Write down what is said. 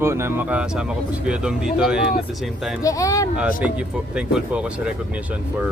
Po na makasama ko po si Kuya Dong dito and at the same time, thankful po ako sa recognition for